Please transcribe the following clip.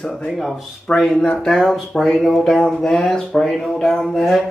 Sort of thing. I was spraying that down, spraying all down there, spraying all down there.